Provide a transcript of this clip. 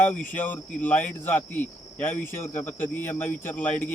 विषयावरती लाईट जाती या विषयावरती आता कधी यांना विचार लाईट.